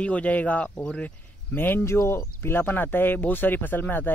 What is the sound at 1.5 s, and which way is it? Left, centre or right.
Speech, left.